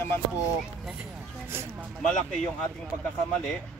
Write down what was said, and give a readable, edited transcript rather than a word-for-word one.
Naman po malaki yung ating pagkakamali.